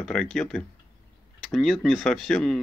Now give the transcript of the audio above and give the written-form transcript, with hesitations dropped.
Ракеты. Нет, не совсем.